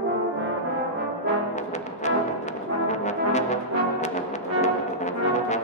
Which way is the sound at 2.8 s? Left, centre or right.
Centre.